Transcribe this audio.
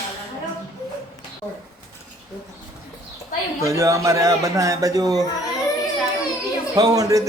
તો જો અમારે આ બધા બાજુ હવન રીતે.